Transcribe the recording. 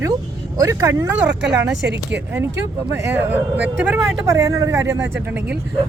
ഒരു കണ്ണ് തുറക്കലാണ് ശരിക്ക്. എനിക്ക് വ്യക്തിപരമായിട്ട് പറയാനുള്ളൊരു കാര്യം എന്താ വെച്ചിട്ടുണ്ടെങ്കിൽ,